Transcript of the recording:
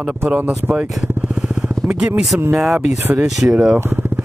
To put on this bike. Let me get me some nabbies for this year though.